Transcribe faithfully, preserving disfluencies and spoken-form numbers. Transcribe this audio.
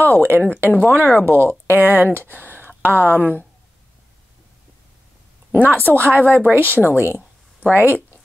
And, and vulnerable and um, not so high vibrationally, right?